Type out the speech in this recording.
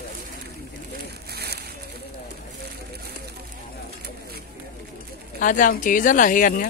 Đồng chí rất là hiền nhé.